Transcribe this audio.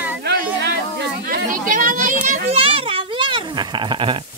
Así que van a ir a hablar, a hablar.